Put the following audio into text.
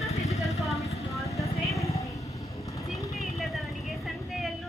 The physical form is small, the fame is big. ಚಿಂತೆ ಇಲ್ಲದವನಿಗೆ ಸಂತೆಯಲ್ಲೂ.